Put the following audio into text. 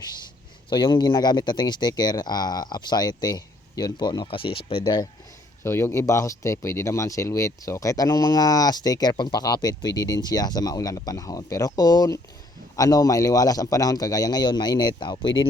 So yung ginagamit nating sticker, Upside, yun po, no, kasi spreader. So yung iba hoste, pwede naman silhouette. So kahit anong mga sticker pangpakapit, pwede din siya sa maulan na panahon. Pero kung ano, mailiwalas ang panahon kagaya ngayon, mainit, pwede.